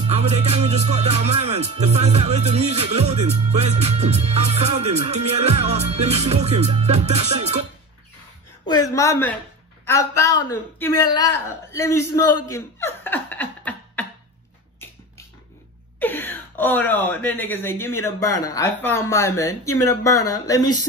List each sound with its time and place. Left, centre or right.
0.0 s speech: centre
8.6 s a woman's voice: centre
16.0 s speech: centre